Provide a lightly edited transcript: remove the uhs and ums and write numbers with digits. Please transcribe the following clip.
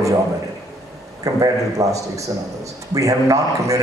Job at it compared to plastics and others. We have not communicated.